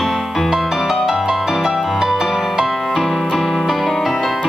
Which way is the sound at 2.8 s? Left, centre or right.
Centre.